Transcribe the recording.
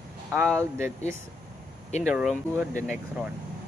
All that is in the room to the next round.